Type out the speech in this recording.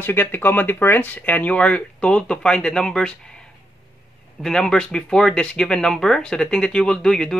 You get the common difference and you are told to find the numbers before this given number. So the thing that you will do, you do